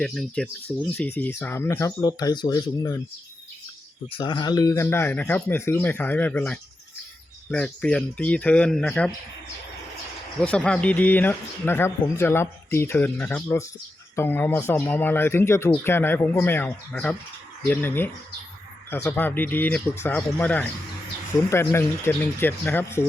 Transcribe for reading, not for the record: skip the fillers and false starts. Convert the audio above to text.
7170443 นะครับ รถไถสวยสูงเนิน ปรึกษาหารือกันได้นะครับ ไม่ซื้อไม่ขายไม่เป็นไร แลกเปลี่ยนตีเทิร์นนะครับ รถสภาพดีๆนะครับ ผมจะรับตีเทิร์นนะครับ รถต้องเอามาซ่อมเอามาอะไรถึงจะถูกแค่ไหนผมก็ไม่เอานะครับเรียนอย่างนี้ ถ้าสภาพดีๆเนี่ยปรึกษาผมมาได้ 081717 นะครับ